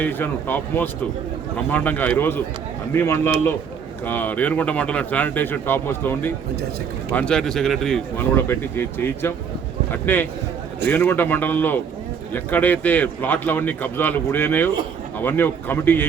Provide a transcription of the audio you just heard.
Top most బ్రహ్మాండంగా ఈరోజు అన్ని మండలాల్లో రేణిగుంట మండలం శానిటేషన్ టాప్ మోస్ట్లో ఉంది. పంచాయతీ సెక్రటరీ మనం కూడా పెట్టి చేయించాం. అట్నే రేణిగుంట మండలంలో ఎక్కడైతే ప్లాట్లు అవన్నీ కబ్జాలు గుడైనాయో అవన్నీ ఒక కమిటీ.